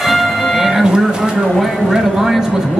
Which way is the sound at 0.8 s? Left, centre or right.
Centre.